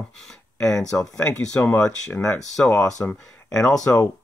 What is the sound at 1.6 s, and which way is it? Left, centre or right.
Speech, left.